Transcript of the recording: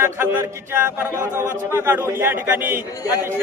खासदारकीच्या पराभवाचा वचपा काढून या ठिकाणी अतिशय.